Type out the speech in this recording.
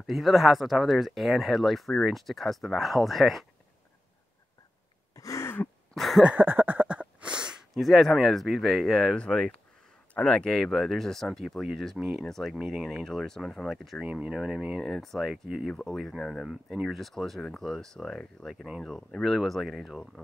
He built a house on top of theirs and had like free range to cuss them out all day. These guys taught me how to speedpaint. Yeah, it was funny. I'm not gay, but there's just some people you just meet and it's like meeting an angel or someone from like a dream, you know what I mean? And it's like you've always known them and you were just closer than close, like an angel. It really was like an angel.